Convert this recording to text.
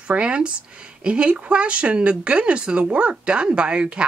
France, and he questioned the goodness of the work done by